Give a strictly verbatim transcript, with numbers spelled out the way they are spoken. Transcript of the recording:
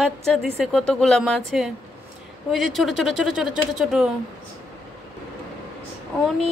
বাচ্চা দিছে কতগুলা মাছে, ওই যে ছোট ছোট ছোট ছোট ছোট ছোট অনেক।